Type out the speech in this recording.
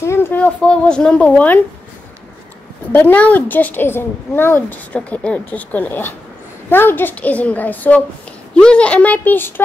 Season 3 or 4 was number 1, but now it just isn't. Now it just, okay, just gonna, yeah. Now it just isn't, guys. So use the MIP.